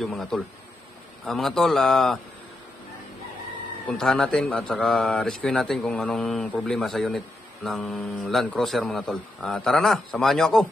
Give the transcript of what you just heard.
Mga tol. Mga tol, puntahan natin at saka rescue natin kung anong problema sa unit ng Land Cruiser, mga tol. Tara na, samahan nyo ako.